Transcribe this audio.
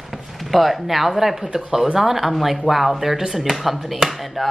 But now that I put the clothes on, I'm like, wow, they're just a new company. And